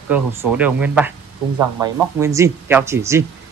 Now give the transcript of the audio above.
Cơ hộp số đều nguyên bản, khung rằng máy móc nguyên zin, keo chỉ zin.